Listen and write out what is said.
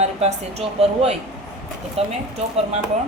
તમારી પાસે ચોપર હોય તો તમે ચોપરમાં પણ.